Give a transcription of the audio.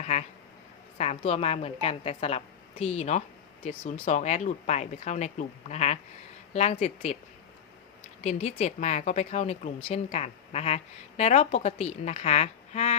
นะคะ3ตัวมาเหมือนกันแต่สลับที่เนาะ702แอดหลุดไปไปเข้าในกลุ่มนะคะ ล่าง 77 เด่นที่ 7 มาก็ไปเข้าในกลุ่มเช่นกันนะคะ ในรอบปกตินะคะ